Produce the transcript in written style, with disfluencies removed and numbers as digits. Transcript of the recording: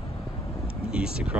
East across.